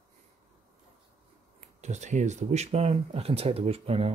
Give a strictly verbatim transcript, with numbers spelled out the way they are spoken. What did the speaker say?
Just here's the wishbone. I can take the wishbone out.